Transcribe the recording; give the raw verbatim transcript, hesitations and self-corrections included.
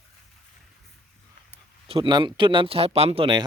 ชุดนั้นชุดนั้นใช้ปั๊มตัวไหนครับ?